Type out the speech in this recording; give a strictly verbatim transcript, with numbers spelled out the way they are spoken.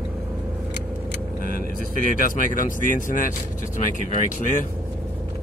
And if this video does make it onto the internet, just to make it very clear,